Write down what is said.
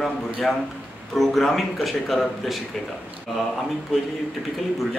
भुरग्यांक प्रोग्रामींग कशें करप तें शिकयता. आमी पयलीं टिपिकली भुरग्यांक.